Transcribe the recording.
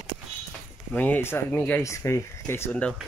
Mangi isa mi guys kay daw.